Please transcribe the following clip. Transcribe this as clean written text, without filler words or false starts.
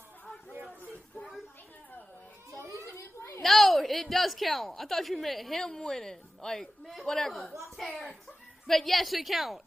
No, it does count. I thought you meant him winning. Like, whatever. But yes, it counts.